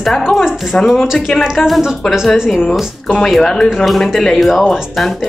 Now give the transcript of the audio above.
Estaba como estresando mucho aquí en la casa, entonces por eso decidimos cómo llevarlo y realmente le ha ayudado bastante.